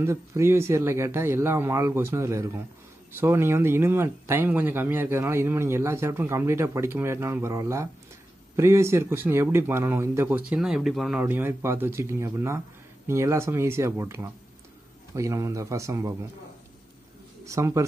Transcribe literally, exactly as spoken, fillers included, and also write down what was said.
வந்து ப்ரீவியஸ் இயரில் கேட்ட எல்லா மாடல் கொஸ்டினும் அதில் இருக்கும். ஸோ நீங்கள் வந்து இனிமேல் டைம் கொஞ்சம் கம்மியாக இருக்கிறதுனால இனிமேல் நீங்கள் எல்லா சாப்டரும் கம்ப்ளீட்டாக படிக்க முடியாட்டினாலும் பரவாயில்ல, previous year question எப்படி பண்ணணும், இந்த கொஸ்டின்னா எப்படி பண்ணணும் அப்படிங்கிற மாதிரி பார்த்து வச்சுக்கிட்டீங்க அப்படின்னா நீங்கள் எல்லா சம்மும் ஈஸியாக போட்டுடலாம். ஓகே, நம்ம இந்த ஃபஸ்ட் சம் பார்ப்போம். சம்.